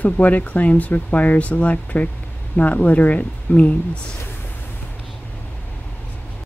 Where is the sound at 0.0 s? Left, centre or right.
Left.